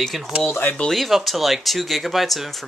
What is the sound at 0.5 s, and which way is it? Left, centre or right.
Speech, left.